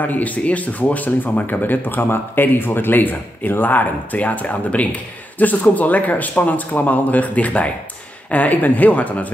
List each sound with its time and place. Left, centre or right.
0.0 s speech: left